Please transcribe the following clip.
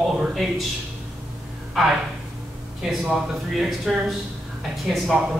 Over h. I cancel out the 3x terms. I cancel out the